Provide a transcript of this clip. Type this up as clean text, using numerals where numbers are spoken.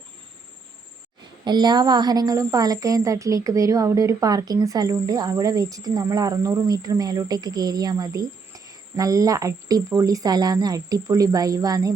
എല്ലാ വാഹനങ്ങളും പാലക്കയം തട്ടിലേക്ക് വരും. അവിടെ ഒരു പാർക്കിംഗ് സ്ഥലമുണ്ട്. അവിടെ വെച്ചിട്ട് നമ്മൾ 600 മീറ്റർ മേലോട്ടേക്ക് കയറിയാൽ മതി. നല്ല അടിപൊളി സ്ഥലമാണ്, അടിപൊളി വൈബാണ്.